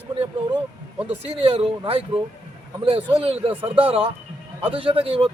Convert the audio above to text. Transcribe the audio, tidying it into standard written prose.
ಮುನಿಯಪ್ಪನವರು ಒಂದು ಸೀನಿಯರು ನಾಯಕರು, ಆಮೇಲೆ ಸೋಲಿಲ್ಲದ ಸರ್ದಾರ. ಅದ್ರ ಜೊತೆಗೆ ಇವತ್ತು.